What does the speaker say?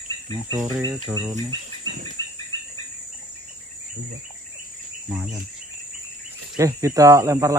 Mau sore dorone. Lumayan. Oke, kita lempar.